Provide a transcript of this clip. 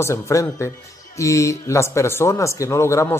Enfrente y las personas que no logramos.